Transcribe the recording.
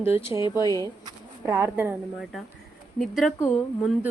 చేయబోయే ప్రార్థన అన్నమాట. నిద్రకు ముందు.